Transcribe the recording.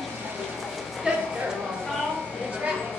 Good girl.